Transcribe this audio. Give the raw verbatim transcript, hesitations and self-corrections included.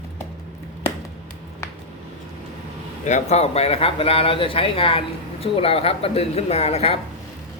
นะครับเข้าไปนะครับ เวลาเราจะใช้งานทิชชู่เราครับ ก็ดึงขึ้นมานะครับ